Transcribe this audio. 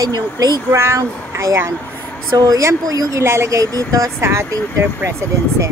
Yung playground, ayan. So, yan po yung ilalagay dito sa ating Turf Residences.